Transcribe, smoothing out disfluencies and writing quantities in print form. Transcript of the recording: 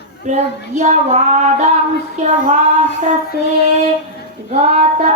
প্রজ্ঞাবাদাংশ ভাষসে। গত।